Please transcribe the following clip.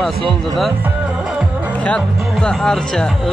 Oldida katta archa.